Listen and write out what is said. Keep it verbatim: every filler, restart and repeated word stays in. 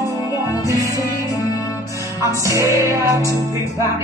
Want to feel. I'm scared to be back.